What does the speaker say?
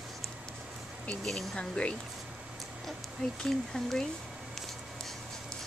Are you getting hungry? Are you getting hungry?